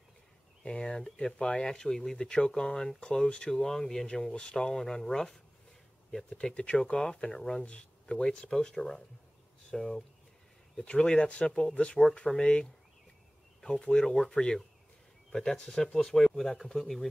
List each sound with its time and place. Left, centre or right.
0.7 s speech: centre
3.5 s speech: centre
4.3 s speech: left
6.4 s speech: left
6.8 s speech: centre
10.9 s speech: left
13.7 s speech: centre